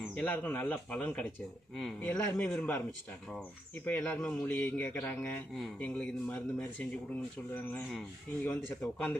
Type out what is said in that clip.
எல்லாருக்கும் நல்ல பலன் கிடைச்சது. எல்லாருமே விரும்ப ஆரம்பிச்சிட்டாங்க. இப்போ எல்லாருமே மூலிகை கேட்குறாங்க, எங்களுக்கு இந்த மருந்து மாதிரி செஞ்சு கொடுங்கன்னு சொல்கிறாங்க. இங்கே வந்து சத்த உட்காந்து.